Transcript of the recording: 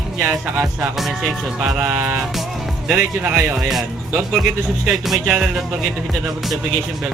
Niya saka sa comment section para diretso na kayo. Ayan. Don't forget to subscribe to my channel. Don't forget to hit the notification bell.